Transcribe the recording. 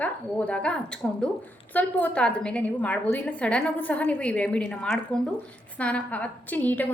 ಹೋದಾಗ ಹಚ್ಕೊಂಡು ಸ್ವಲ್ಪ ಹೊತ್ತಾದ ಮೇಲೆ ನೀವು ಮಾಡ್ಬೋದು. ಇಲ್ಲ ಸಡನ್ನಾಗೂ ಸಹ ನೀವು ಈ ರೆಮಿಡಿನ ಮಾಡಿಕೊಂಡು ಸ್ನಾನ ಹಚ್ಚಿ ನೀಟಾಗಿ.